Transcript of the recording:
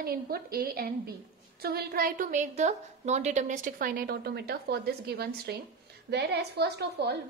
Input A and B. So we'll try to make the non-deterministic finite automata for this given string. Whereas first of all,